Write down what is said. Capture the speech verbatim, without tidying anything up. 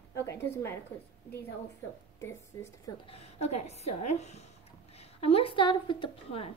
Okay, it doesn't matter because these are all filtered. This is the filter. Okay, so I'm gonna start off with the plant.